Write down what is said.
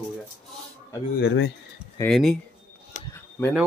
हो गया। अभी कोई घर में है नहीं। मैंने।